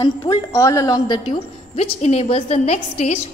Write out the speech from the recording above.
And pulled all along the tube, which enables the next stage.